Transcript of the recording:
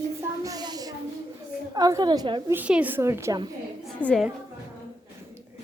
İnsanlardan kendi ülkeleri Arkadaşlar, bir şey soracağım size.